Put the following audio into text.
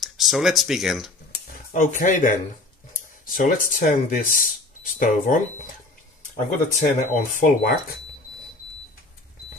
So let's begin. Okay then, so let's turn this stove on. I'm going to turn it on full whack.